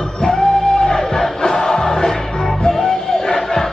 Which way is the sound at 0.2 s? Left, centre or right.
Left.